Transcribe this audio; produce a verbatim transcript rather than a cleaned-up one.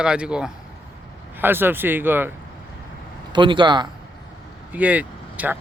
가지고 할 수 없이 이걸 보니까 이게 자.